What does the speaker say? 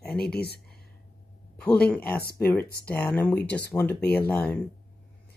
and it is pulling our spirits down and we just want to be alone.